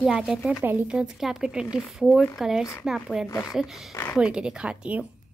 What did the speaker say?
ये आ जाते हैं पेलिकल्स के आपके 24 कलर्स। मैं आपको अंदर से खोल के दिखाती हूँ।